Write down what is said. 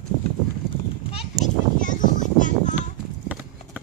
Can I juggle with that ball?